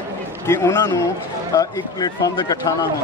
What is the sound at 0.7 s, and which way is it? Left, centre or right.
A man's voice, left.